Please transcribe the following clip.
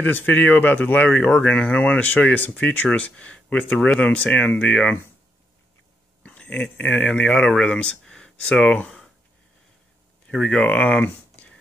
This video about the Lowrey organ, and I want to show you some features with the rhythms and the autorhythms. So here we go.